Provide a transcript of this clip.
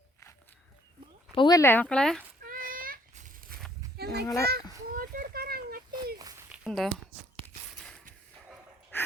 പോവല്ലേ മക്കളെ? ഞങ്ങളെ ഉണ്ട്.